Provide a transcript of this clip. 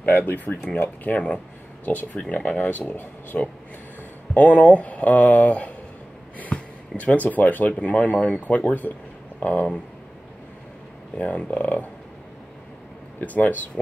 Badly freaking out the camera. It's also freaking out my eyes a little. So, all in all, expensive flashlight, but in my mind, quite worth it. And it's nice.